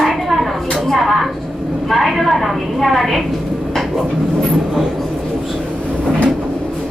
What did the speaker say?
前ドアの右側、前ドアの右側です。